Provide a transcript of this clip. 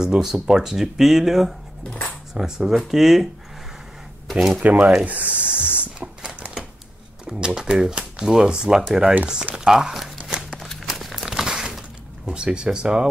Do suporte de pilha, são essas aqui. Tem o que mais? Vou ter duas laterais A. Não sei se essa é A.